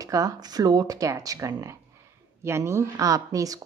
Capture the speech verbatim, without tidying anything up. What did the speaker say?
का float catch करना है, यानी आपने इसको।